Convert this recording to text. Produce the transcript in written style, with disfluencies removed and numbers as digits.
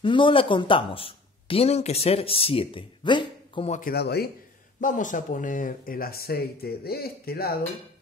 No la contamos. Tienen que ser 7. ¿Ves cómo ha quedado ahí? Vamos a poner el aceite de este lado.